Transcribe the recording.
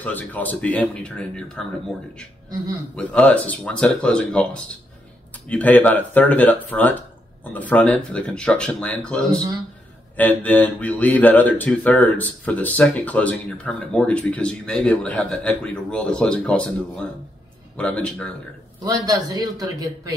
Closing costs at the end when you turn it into your permanent mortgage. With us, it's one set of closing costs. You pay about a third of it up front on the front end for the construction land close. And then we leave that other 2/3 for the second closing in your permanent mortgage because you may be able to have that equity to roll the closing costs into the loan, what I mentioned earlier. When does realtor get paid?